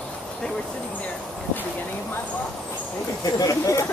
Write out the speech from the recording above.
They were sitting there at the beginning of my walk. They were sitting there.